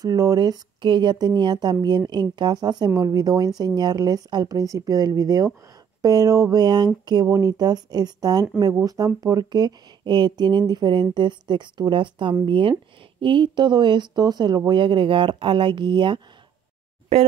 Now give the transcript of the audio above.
Flores que ya tenía también en casa, se me olvidó enseñarles al principio del video, pero vean qué bonitas están, me gustan porque tienen diferentes texturas también. Y todo esto se lo voy a agregar a la guía. Pero